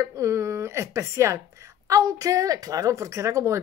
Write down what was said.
especial. Aunque, claro, porque era como el